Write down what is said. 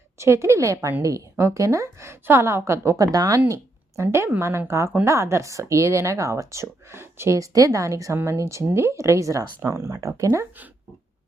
చేతిని లేపండి, ఓకేనా? సో అలా ఒక దాన్ని, అంటే మనం కాకుండా అదర్స్ ఏదైనా కావచ్చు, చేస్తే దానికి సంబంధించింది రైజ్ రాస్తాం అనమాట, ఓకేనా?